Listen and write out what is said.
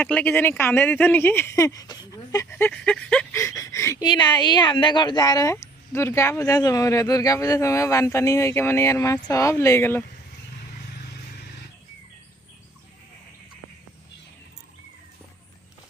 থাকলে কি জানি কাঁদে দিত নাকি। ই না, ই আমাদের ঘর যা রহে দুর্গা পূজা সময়, দুর্গা পূজা সময় বানপানি হয়ে মানে ইয়ার মাছ সব লেগে গেল।